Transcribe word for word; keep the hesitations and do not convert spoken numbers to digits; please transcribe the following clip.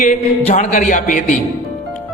જાણકારી આપી હતી.